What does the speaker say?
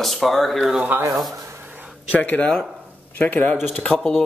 Thus far here in Ohio. Check it out. Check it out. Just a couple little